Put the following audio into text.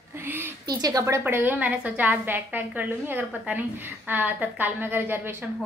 पीछे कपड़े पड़े हुए हैं, मैंने सोचा आज बैग पैक कर लूँगी, अगर पता नहीं तत्काल में अगर रिजर्वेशन हो।